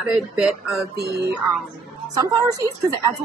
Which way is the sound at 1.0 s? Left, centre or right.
Right.